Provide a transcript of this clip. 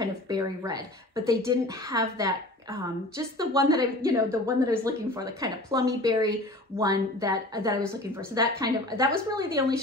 Kind of berry red, but they didn't have that, just the one that I, you know, the one that I was looking for, the kind of plummy berry one that I was looking for. So that was really the only